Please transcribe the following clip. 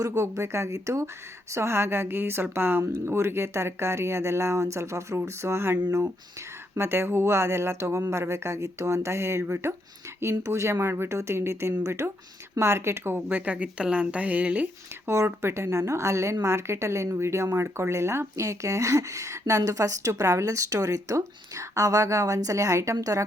ಊರಿಗೆ ಹೋಗಬೇಕಾಗಿತ್ತು. ಸೊ ಹಾಗಾಗಿ ಸ್ವಲ್ಪ ಊರಿಗೆ ತರಕಾರಿ ಅದೆಲ್ಲ, ಒಂದು ಸ್ವಲ್ಪ ಫ್ರೂಟ್ಸು, ಹಣ್ಣು ಮತ್ತು ಹೂವು ಅದೆಲ್ಲ ತೊಗೊಂಬರ್ಬೇಕಾಗಿತ್ತು ಅಂತ ಹೇಳಿಬಿಟ್ಟು, ಇನ್ನು ಪೂಜೆ ಮಾಡಿಬಿಟ್ಟು ತಿಂಡಿ ತಿಂದ್ಬಿಟ್ಟು ಮಾರ್ಕೆಟ್ಗೆ ಹೋಗ್ಬೇಕಾಗಿತ್ತಲ್ಲ ಅಂತ ಹೇಳಿ ಹೊರಟ್ಬಿಟ್ಟೆ ನಾನು. ಅಲ್ಲೇನು ಮಾರ್ಕೆಟಲ್ಲೇನು ವೀಡಿಯೋ ಮಾಡ್ಕೊಳ್ಳಿಲ್ಲ, ಏಕೆ ನಂದು ಫಸ್ಟು ಪ್ರಾವಿಲಲ್ ಸ್ಟೋರ್ ಇತ್ತು. ಆವಾಗ ಒಂದ್ಸಲ ಐಟಮ್.